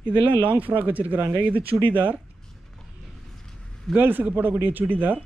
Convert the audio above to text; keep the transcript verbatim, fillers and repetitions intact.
இதெல்லாம் long frock வச்சுருக்கிறாங்க. இது சுடிதார், கேர்ள்ஸுக்கு போடக்கூடிய சுடிதார்.